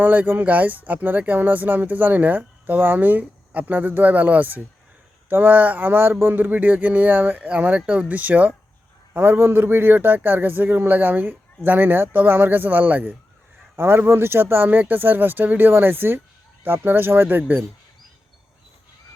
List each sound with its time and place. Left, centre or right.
0.0 s speech: right
6.3 s speech: right
7.4 s speech: right
9.1 s speech: right
13.7 s speech: right